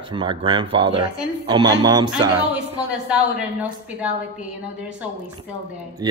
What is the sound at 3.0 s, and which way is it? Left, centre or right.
A woman's voice, centre.